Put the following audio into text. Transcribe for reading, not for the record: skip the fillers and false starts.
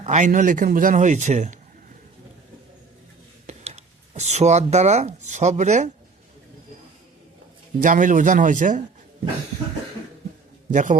আইন লেখন বোঝানো হয়েছে। সোয়াদ দ্বারা সবরে জামিল বোঝানো হয়েছে, যাকে।